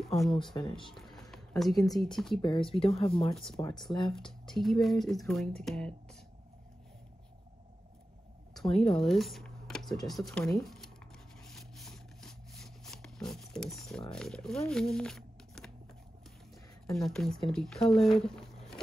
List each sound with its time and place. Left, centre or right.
0.0 s speech: centre
0.6 s speech: centre
0.9 s a sound: centre
2.1 s speech: centre
2.7 s speech: left
4.5 s speech: centre
8.5 s speech: centre
11.4 s a sound: centre
14.1 s speech: centre
14.7 s a sound: centre
16.8 s speech: centre